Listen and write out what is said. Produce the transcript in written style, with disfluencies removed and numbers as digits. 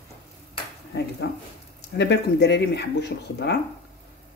هكذا. على بالكم الدراري ما يحبوش الخضرة.